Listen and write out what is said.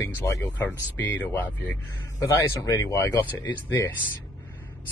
Things like your current speed or what have you. But that isn't really why I got it. It's this.